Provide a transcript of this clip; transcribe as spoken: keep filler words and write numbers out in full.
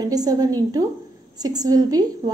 Twenty-seven into six will be.